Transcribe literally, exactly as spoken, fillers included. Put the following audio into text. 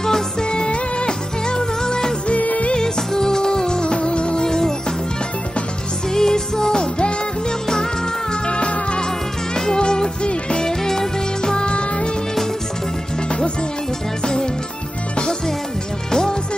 Você eu não existo. Se souber me amar, vou te querer bem mais. Você é meu prazer, você é minha força.